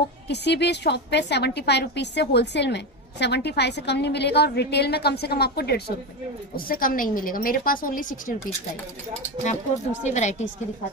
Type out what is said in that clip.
किसी भी शॉप पे 75 रुपीज से होलसेल में 75 से कम नहीं मिलेगा और रिटेल में कम से कम आपको 150 रुपये, उससे कम नहीं मिलेगा। मेरे पास ओनली 60 रुपीज का ही। मैं आपको दूसरी वैरायटीज की दिखाती।